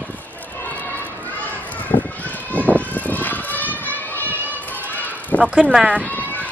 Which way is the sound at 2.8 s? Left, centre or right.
Left.